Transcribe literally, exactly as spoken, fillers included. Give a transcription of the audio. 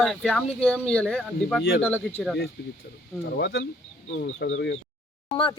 ఫ్యామిలీకి ఏం ఇవ్వలే, డిపార్ట్మెంట్ వాళ్ళకి ఇచ్చిరా? డిఎస్పీకి ఇచ్చారు. తర్వాత ఫర్దర్గా. అమ్మ.